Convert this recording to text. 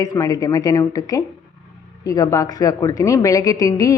Rice ಮಾಡಿದ್ದೆ ಮಧ್ಯಾಹ್ನ ಊಟಕ್ಕೆ. ಈಗ ಬಾಕ್ಸ್ಗೆ ಹಾಕ್ಕೊಡ್ತೀನಿ. ಬೆಳಗ್ಗೆ ತಿಂಡಿ.